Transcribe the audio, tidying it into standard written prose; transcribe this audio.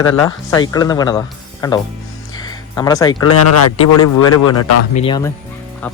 ഇതല്ല, സൈക്കിളിൽ നിന്ന് വീണതാ. കണ്ടോ, നമ്മുടെ സൈക്കിളിൽ ഞാനൊരു അടിപൊളി വീല് വീണ് കേട്ടാ മിനിയാന്ന്.